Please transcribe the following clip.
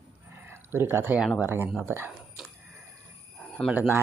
ഒരു കഥയാണ് പറയുന്നത്. നമ്മുടെ.